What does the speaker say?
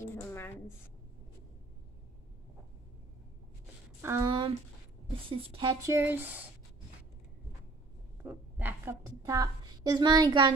Home runs. This is catchers. Go back up to top. Yasmani